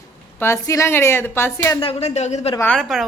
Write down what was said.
பசிலாம் கிடையாது. பசியாக இருந்தால் கூட இந்த வகுது பாரு வாழைப்பழம்.